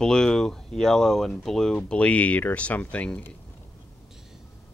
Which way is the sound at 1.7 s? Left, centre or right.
Centre.